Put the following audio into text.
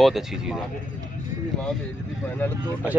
बहुत अच्छी चीज़ है। अच्छा।